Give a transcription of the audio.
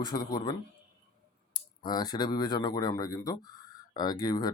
ভবিষ্যতে করবেন, সেটা বিবেচনা করে আমরা কিন্তু গিভ।